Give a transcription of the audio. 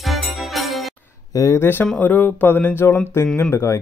ഏകദേശം ഒരു 15ഓളം തെങ്ങുണ്ട്.